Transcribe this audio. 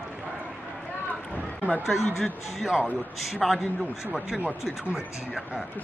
那么这一只鸡啊，有7、8斤重，是我见过最重的鸡啊。